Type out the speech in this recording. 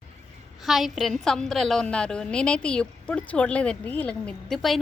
Hi friends, అందరూ ఎలా ఉన్నారు? నేనైతే ఎప్పుడు చూడలేదండి ఇలా మిద్దె పైన.